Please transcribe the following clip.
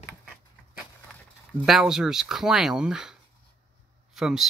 Bowser's Clown from